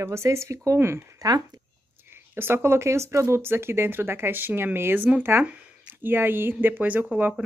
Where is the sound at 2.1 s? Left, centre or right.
Right.